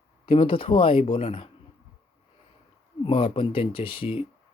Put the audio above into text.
ते म्हणतात, हो आहे, बोला ना. मग आपण त्यांच्याशी.